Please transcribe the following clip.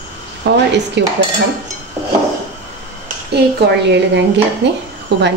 और इसके ऊपर हम एक और लेयर लगाएंगे अपने खुबानी।